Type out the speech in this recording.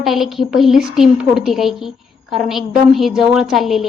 वाटायला की ही पहिलीच टीम फोडते काय की, कारण एकदम हे जवळ चाललेले.